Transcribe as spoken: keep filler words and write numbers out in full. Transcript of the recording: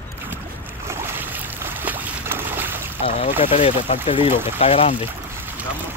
Ahora lo que pelee, pues parte el hilo, que está grande.